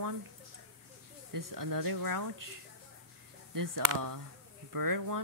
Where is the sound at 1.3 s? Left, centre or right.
Right.